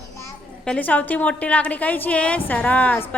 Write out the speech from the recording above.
પેલી સૌથી મોટી લાકડી કઈ છે? સરસ.